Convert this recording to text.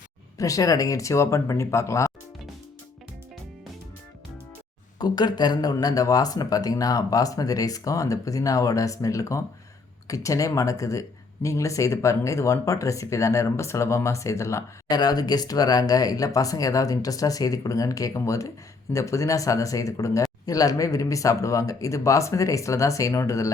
Pressure அடங்கிடுச்சு. Open பண்ணி பார்க்கலாம். Cooker திறந்த உடனே அந்த வாசனை பார்த்திங்கன்னா பாஸ்மதி ரைஸ்க்கும் அந்த புதினாவோட ஸ்மெல்லுக்கும் கிச்சனே மணக்குது. நீங்களும் செய்து பாருங்கள். இது one pot recipe தானே, ரொம்ப சுலபமாக செய்திடலாம். யாராவது கெஸ்ட் வராங்க, இல்லை பசங்க ஏதாவது இன்ட்ரெஸ்ட்டாக செய்து கொடுங்கன்னு கேட்கும்போது இந்த புதினா சாதம் செய்து கொடுங்க. எல்லாருமே விரும்பி சாப்பிடுவாங்க. இது பாஸ்மதி ரைஸில் தான் செய்யணுன்றதில்லை.